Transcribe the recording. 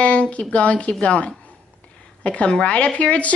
Keep going, keep going. I come right up here. It's